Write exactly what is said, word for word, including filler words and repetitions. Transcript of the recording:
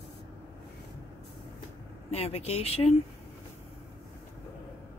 Navigation.